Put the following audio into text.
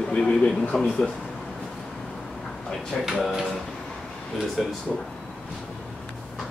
Wait, wait, wait, don't come in first. I check with the stethoscope.